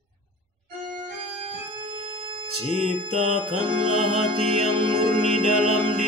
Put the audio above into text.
Ciptakanlah hati yang murni dalam